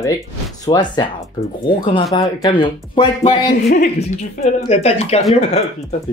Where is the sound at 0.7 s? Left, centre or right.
Centre.